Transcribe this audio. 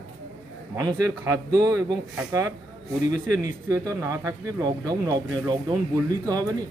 মানুষের খাদ্য এবং থাকার পরিবেশের নিশ্চয়তা না থাকলে লকডাউন হবে না। লকডাউন বললেই তো হবে না।